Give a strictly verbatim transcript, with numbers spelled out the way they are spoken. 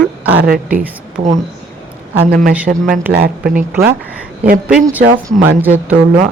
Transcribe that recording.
அரை டீஸ்பூன் அந்த மெஷர்மெண்ட்டில் ஆட் பண்ணிக்கலாம். எ பிஞ்ச் ஆஃப் மஞ்சத்தூளும்.